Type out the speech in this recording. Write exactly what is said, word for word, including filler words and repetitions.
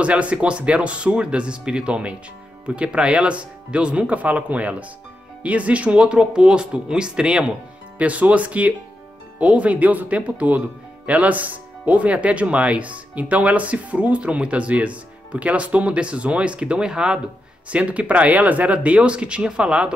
Elas se consideram surdas espiritualmente, porque para elas Deus nunca fala com elas. E existe um outro oposto, um extremo, pessoas que ouvem Deus o tempo todo, elas ouvem até demais, então elas se frustram muitas vezes, porque elas tomam decisões que dão errado, sendo que para elas era Deus que tinha falado.